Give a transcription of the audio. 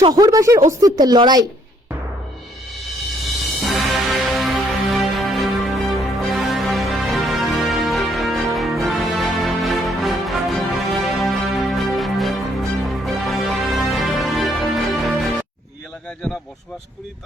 শহরবাসীর অস্তিত্বের লড়াই। এই এলাকায় যারা বসবাস করি।